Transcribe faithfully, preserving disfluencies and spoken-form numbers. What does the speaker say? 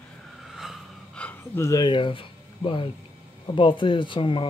The day of. But I bought this on my